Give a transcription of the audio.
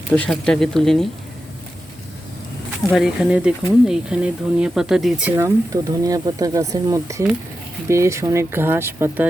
তো শাকটাকে তুলে নিই। আবার এখানে দেখুন, এইখানে ধনিয়া পাতা দিয়েছিলাম, তো ধনিয়া পাতা গাছের মধ্যে বেশ অনেক ঘাস পাতা।